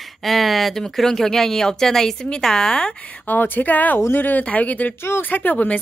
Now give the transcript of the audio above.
좀 그런 경향이 없잖아 있습니다. 제가 오늘은 다육이들을 쭉 살펴보면서.